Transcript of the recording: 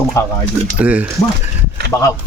Makakain. Eh. Baka.